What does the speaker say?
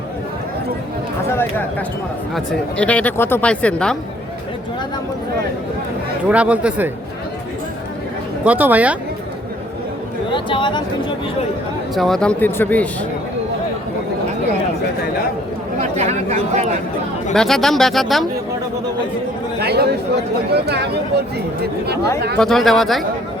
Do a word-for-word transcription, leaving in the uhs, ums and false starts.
আচ্ছা, এটা এটা কত পাইছেন দাম? জোড়া বলতেছে। কত ভাইয়া? চাওয়া দাম তিনশো বিশ। বেচার দাম, বেচার দাম কত হলে দেওয়া যায়?